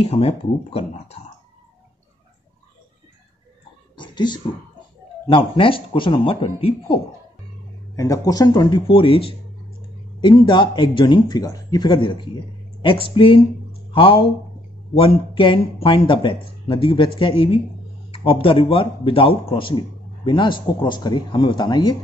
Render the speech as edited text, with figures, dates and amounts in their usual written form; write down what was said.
हमें प्रूव करना था। It is proof. Now next question number 24, and the question 24 is in the adjoining figure, ये figure दे रखी है, explain how one can find the breadth, नदी की ब्रेथ क्या है AB, of the river without crossing it, बिना इसको cross करे हमें बताना ये।